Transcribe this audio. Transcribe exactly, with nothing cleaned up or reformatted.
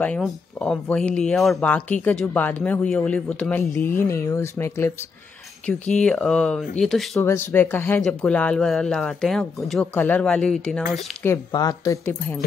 पाई हूँ और वही ली है, और बाकी का जो बाद में हुई है होली वो तो मैं ली ही नहीं हूँ इसमें क्लिप्स, क्योंकि ये तो सुबह सुबह का है जब गुलाल वगैरह लगाते हैं। जो कलर वाली हुई थी ना उसके बाद तो इतनी भयंकर।